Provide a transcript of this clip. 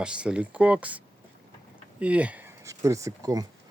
Наш селікокс і шприциком.